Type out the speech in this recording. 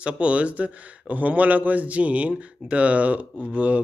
Suppose the homologous gene, the